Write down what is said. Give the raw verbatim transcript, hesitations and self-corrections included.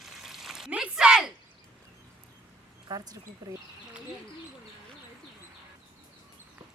மிக்சல். கரைச்சிட்டு கூப்பிடுறேன்.